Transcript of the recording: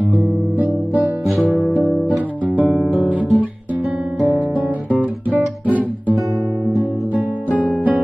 (no speech)